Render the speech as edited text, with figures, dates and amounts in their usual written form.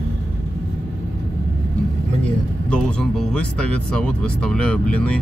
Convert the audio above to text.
Мне должен был выставиться. Вот выставляю блины.